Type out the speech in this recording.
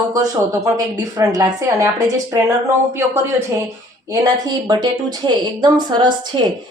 કરશો તો પણ કંઈક ડિફરન્ટ લાગશે. અને આપણે જે સ્ટ્રેનરનો ઉપયોગ કર્યો છે એનાથી બટેટું છે એકદમ સરસ છે.